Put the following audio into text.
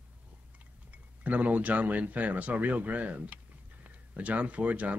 And I'm an old John Wayne fan. I saw Rio Grande, a John Ford, John